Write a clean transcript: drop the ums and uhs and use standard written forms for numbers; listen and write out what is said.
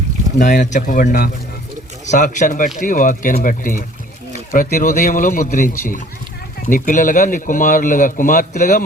నాయన చెప్పబడిన సాక్ష్యాన్ని బట్టి, వాక్యాన్ని బట్టి ప్రతి హృదయంలో ముద్రించి నీ పిల్లలుగా, నీ కుమారులుగా, కుమార్తెలుగా.